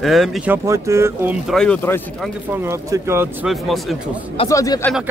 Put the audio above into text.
Ich habe heute um 3:30 Uhr angefangen und habe ca. 12 Mass Intus. Achso, also ihr habt einfach